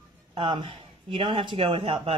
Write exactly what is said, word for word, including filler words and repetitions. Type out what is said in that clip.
Um, you don't have to go without butter.